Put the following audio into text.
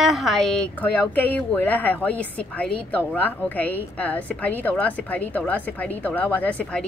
係佢有機會咧係可以攝喺呢度啦，OK，攝喺呢度啦，攝喺呢度啦，攝喺呢度啦，或者攝喺呢。